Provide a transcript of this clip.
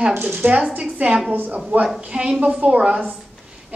Have the best examples of what came before us.